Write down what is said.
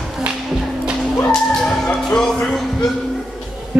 2 og 3, upp.